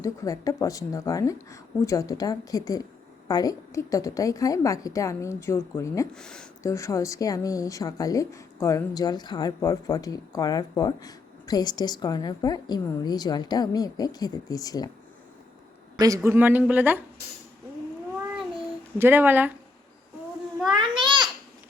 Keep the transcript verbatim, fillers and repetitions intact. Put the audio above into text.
খুব একটা পছন্দ করে না। ও যতটা খেতে পারে ঠিক ততটাই খায়, বাকিটা আমি জোর করি না। তো সহজকে আমি এই সকালে গরম জল খাওয়ার পর, পটি করার পর, ফ্রেশ ট্রেশ করানোর পর এই মৌরি জলটা আমি ওকে খেতে দিয়েছিলাম। বেশ, গুড মর্নিং বলে দা, জোরে বলা। Good morning.